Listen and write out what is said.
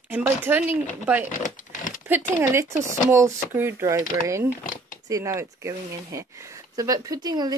And by putting a little small screwdriver in, see now it's going in here. So by putting a